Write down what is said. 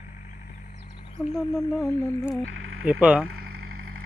हे पहा.